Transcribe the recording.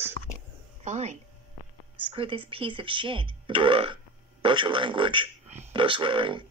Fine. Screw this piece of shit. Dora, watch your language. No swearing.